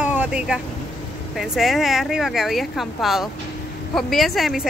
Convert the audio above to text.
Gotica. Pensé desde arriba que había escampado. Olvídense de mi.